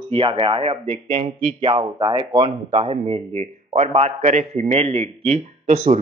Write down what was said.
किया गया है। अब देखते हैं कि क्या होता है, कौन होता है मेल लीड। और बात करें फीमेल लीड की तो।